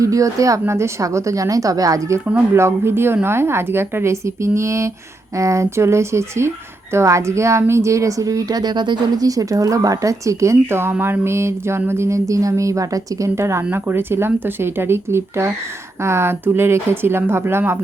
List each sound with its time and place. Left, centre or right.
0.0 s speech: right
0.7 s speech: right
2.6 s speech: right
13.3 s speech: right